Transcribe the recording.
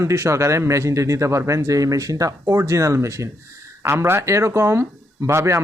সহকারে মেশিনটি নিতে পারবেন যে এই মেশিনটা অরিজিনাল মেশিন। আমরা এরকমভাবে।